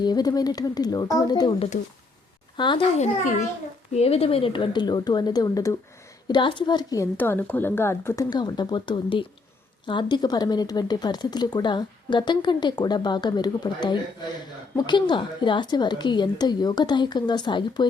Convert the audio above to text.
ఏ విధమైనటువంటి లోటు అనేది ఉండదు. ఆదాయానికి ఏ విధమైనటువంటి లోటు అనేది ఉండదు. ఈ రాశి వారికి ఎంతో అనుకూలంగా అద్భుతంగా ఉండబోతుంది. ఆర్థికపరమైనటువంటి పరిస్థితులు కూడా గతం కంటే కూడా బాగా మెరుగుపడతాయి. ముఖ్యంగా ఈ రాశి వారికి ఎంతో యోగదాయకంగా సాగిపోయే.